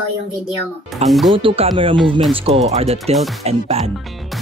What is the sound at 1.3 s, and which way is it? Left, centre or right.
Speech, right.